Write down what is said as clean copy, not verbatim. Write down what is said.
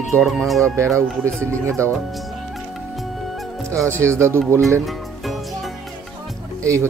দরমা বা বেড়া উপরে সিলিংয়ে দেওয়া। শেষ দাদু বললেন এই।